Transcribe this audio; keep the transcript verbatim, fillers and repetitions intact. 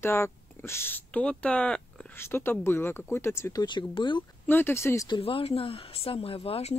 Так, что-то, что-то было, какой-то цветочек был. Но это все не столь важно. Самое важное.